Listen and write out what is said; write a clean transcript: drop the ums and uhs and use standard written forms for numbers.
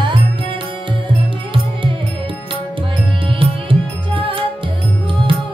में वही जात।